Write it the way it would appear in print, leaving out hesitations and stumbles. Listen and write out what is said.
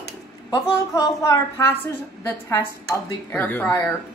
Buffalo cauliflower passes the test of the air fryer.